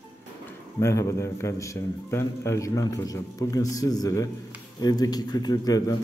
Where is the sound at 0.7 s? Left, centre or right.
Centre.